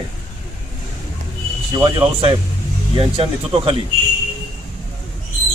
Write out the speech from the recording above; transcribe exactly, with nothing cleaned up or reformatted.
शिवाजी राऊतसाहेब यांच्या नेतृत्वाखाली.